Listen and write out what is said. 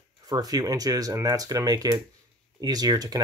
for a few inches, and that's going to make it easier to connect.